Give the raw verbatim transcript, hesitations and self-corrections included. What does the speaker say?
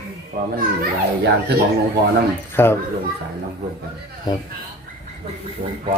เพราะมันหลายอย่างคือของหลวงพ่อนำ ครับ ร่วมสายน้ำร่วมกัน ครับ หลวงพ่อ